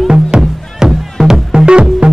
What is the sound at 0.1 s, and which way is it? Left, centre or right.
Music, right.